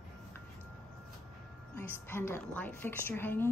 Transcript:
Nice pendant light fixture hanging.